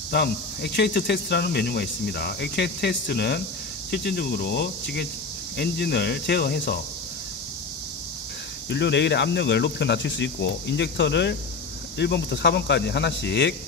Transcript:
다음 액추에이터 테스트라는 메뉴가 있습니다. 액추에이터 테스트는 실질적으로 엔진을 제어해서 연료 레일의 압력을 높여 낮출 수 있고, 인젝터를 1번부터 4번까지 하나씩